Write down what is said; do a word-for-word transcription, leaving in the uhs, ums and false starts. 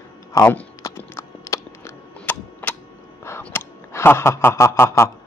Không. Ha ha ha ha ha.